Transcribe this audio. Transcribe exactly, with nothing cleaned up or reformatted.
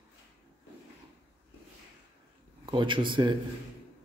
Gocho se.